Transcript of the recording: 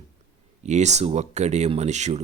యేసు ఒక్కడే మనుష్యుడు.